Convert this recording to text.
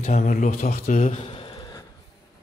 Təmirli otaqdır.